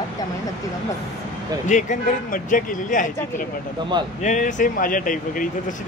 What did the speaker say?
त्यामुळे नक्की जाऊन बघा. म्हणजे एकंदरीत मज्जा केलेली आहे मज्जा केली. चित्रपटात. धमाल. म्हणजे सेम माझ्या टाईप वगैरे इथं तशी.